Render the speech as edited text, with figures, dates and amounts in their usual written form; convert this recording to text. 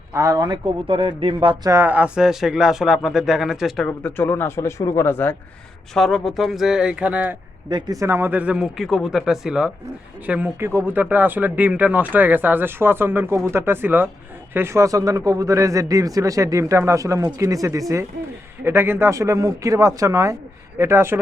আর অনেক কবুতরের ডিম বাচ্চা আছে, সেগুলো আসলে আপনাদের দেখানোর চেষ্টা করবো। তো চলুন আসলে শুরু করা যাক। সর্বপ্রথম যে এইখানে দেখতেছেন আমাদের যে মুক্কি কবুতরটা ছিল, সেই মুক্কি কবুতরটা আসলে ডিমটা নষ্ট হয়ে গেছে। আর যে সোয়াচন্দন কবুতরটা ছিল, সেই সোয়াচন্দন কবুতরের যে ডিম ছিল, সেই ডিমটা আমরা আসলে মুক্কি নিচে দিছি। এটা কিন্তু আসলে মুক্কির বাচ্চা নয়, এটা আসলে।